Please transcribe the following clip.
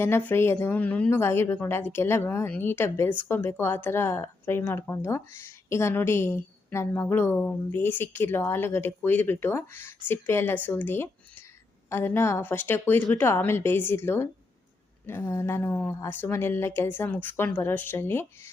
ಚೆನ್ನಾಗಿ ಫ್ರೈ ಅದು ನುಣ್ಣಗಾಗಿರ್ಬೇಕು ನೋಡಿ, ಅದಕ್ಕೆಲ್ಲ ನೀಟಾಗಿ ಬೆರೆಸ್ಕೊಬೇಕು. ಆ ಥರ ಫ್ರೈ ಮಾಡಿಕೊಂಡು ಈಗ ನೋಡಿ, ನನ್ನ ಮಗಳು ಬೇಯಿಸಿಕ್ಕಿದ್ಲು ಆಲೂಗಡ್ಡೆ ಕುಯ್ದುಬಿಟ್ಟು ಸಿಪ್ಪೆ ಎಲ್ಲ ಸುಲ್ದು ಅದನ್ನು ಫಸ್ಟೇ ಕುಯ್ದುಬಿಟ್ಟು ಆಮೇಲೆ ಬೇಯಿಸಿದ್ಲು. ನಾನು ಹಸು ಮನೆಯೆಲ್ಲ ಕೆಲಸ ಮುಗಿಸ್ಕೊಂಡು ಬರೋಷ್ಟರಲ್ಲಿ.